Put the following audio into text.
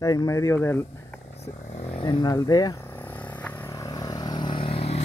En medio en la aldea.